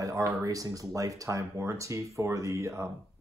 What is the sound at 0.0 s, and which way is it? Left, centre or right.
Speech, right.